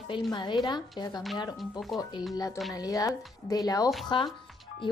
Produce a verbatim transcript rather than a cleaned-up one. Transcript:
Papel madera, voy a cambiar un poco la tonalidad de la hoja.